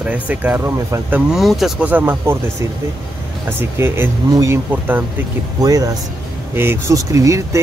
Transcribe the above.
Trae este carro, me faltan muchas cosas más por decirte, así que es muy importante que puedas suscribirte.